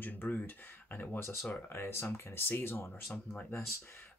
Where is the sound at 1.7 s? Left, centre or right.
Left.